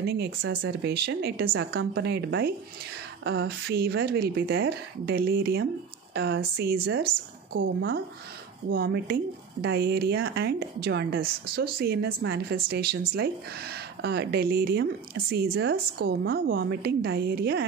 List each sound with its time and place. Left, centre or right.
0.0 s a woman's voice: right